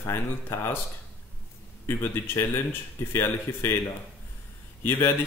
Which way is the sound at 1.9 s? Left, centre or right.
Left.